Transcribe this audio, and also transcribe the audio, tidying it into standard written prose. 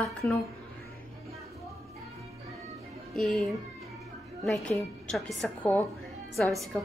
Jaknu i neki čak i sako, zavisi kako.